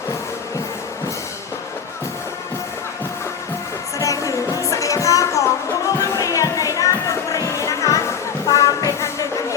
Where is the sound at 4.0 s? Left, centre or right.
Left.